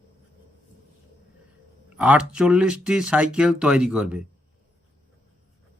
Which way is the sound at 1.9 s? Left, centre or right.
Centre.